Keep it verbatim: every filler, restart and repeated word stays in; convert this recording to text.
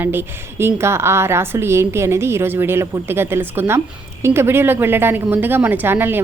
అండి. ఇంకా ఆ రాసులు ఏంటి అనేది ఈరోజు వీడియోలో పూర్తిగా తెలుసుకుందాం. ఇంకా వీడియోలోకి వెళ్ళడానికి ముందుగా మన ఛానల్ని